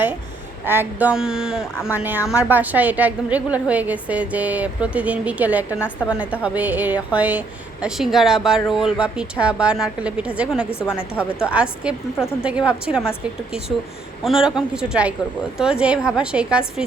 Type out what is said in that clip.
একদম মানে আমার বাসায় এটা একদম রেগুলার হয়ে গেছে যে প্রতিদিন বিকেলে একটা নাস্তা বানাতে হবে, হয় সিঙ্গারা বা রোল বা পিঠা বা নারকেলের পিঠা, যে কোনো কিছু বানাতে হবে। তো আজকে প্রথম থেকে ভাবছিলাম আজকে একটু কিছু অন্যরকম কিছু ট্রাই করব। তো যেই ভাবা সেই কাজ।